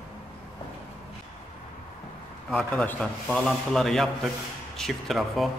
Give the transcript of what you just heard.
Arkadaşlar, bağlantıları yaptık. Çift trafo.